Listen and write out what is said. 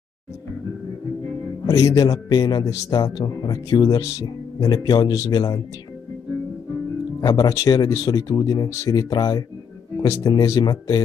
Ride l'appena destato racchiudersi delle piogge svelanti. A braciere di solitudine si ritrae quest'ennesima attesa.